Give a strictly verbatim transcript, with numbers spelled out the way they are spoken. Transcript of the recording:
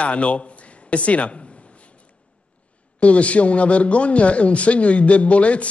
Messina. Credo che sia una vergogna e un segno di debolezza.